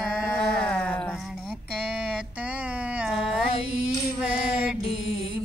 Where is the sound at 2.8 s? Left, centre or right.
Centre.